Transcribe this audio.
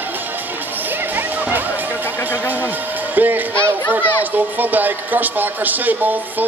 Berg, Verdaasdonk, Van Dijk, Karsmakers, Zeeman, Van